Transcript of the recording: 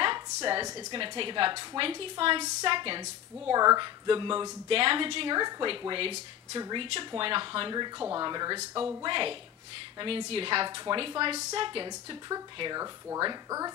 That says it's going to take about 25 seconds for the most damaging earthquake waves to reach a point 100 kilometers away. That means you'd have 25 seconds to prepare for an